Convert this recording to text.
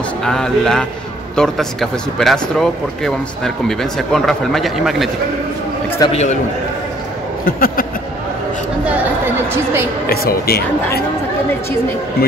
A la Tortas y Café Superastro porque vamos a tener convivencia con Rafael Maya y Magnético. Aquí está Brillo de Luna. Anda hasta en el chisme. Eso, bien. Andamos aquí en el chisme. Muy